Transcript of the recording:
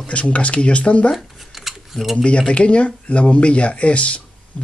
Es un casquillo estándar de bombilla pequeña. La bombilla es